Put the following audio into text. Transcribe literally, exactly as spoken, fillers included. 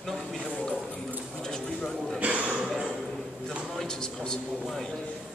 Not that we haven't got them, but we just rewrote them in the lightest possible way.